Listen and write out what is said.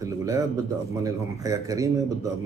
الأولاد، بدي أضمن لهم حياة كريمة، بدي أضمن.